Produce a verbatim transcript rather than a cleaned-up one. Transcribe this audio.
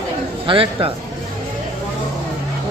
সাড়ে আটটা।